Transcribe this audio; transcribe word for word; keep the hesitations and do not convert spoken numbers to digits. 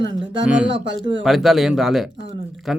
అవునండి. దానివల్ల ఫలితం ఫలితాలు ఏం రాలే. అవునండి. కానీ.